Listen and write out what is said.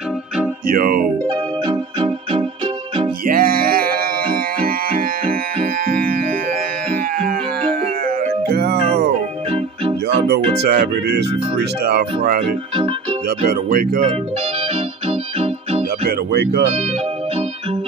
Yo. Yeah. Go. Y'all know what time it is for Freestyle Friday. Y'all better wake up. Y'all better wake up.